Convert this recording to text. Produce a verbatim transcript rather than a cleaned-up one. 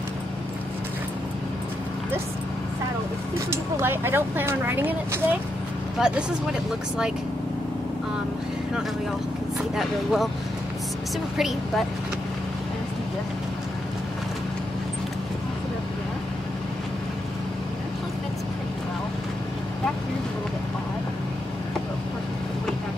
This saddle is super duper light. I don't plan on riding in it today, but this is what it looks like. Um, I don't know if y'all can see that really well. It's super pretty, but I just need to toss it up there. It actually fits pretty well. Back here is a little bit odd, but of course we put weight back.